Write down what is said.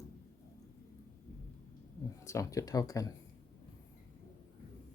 สองจุดเท่ากัน